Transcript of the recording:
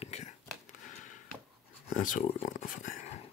Okay. That's what we want to find.